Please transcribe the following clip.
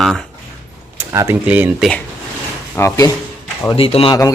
Ating kliyente. Okay. O dito mga kamukil.